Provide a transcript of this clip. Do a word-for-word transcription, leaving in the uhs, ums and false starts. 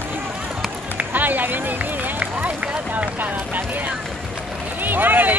Ay, ya viene Ilín, ¿eh? Ay, ya, ya, ya, mira. Órale.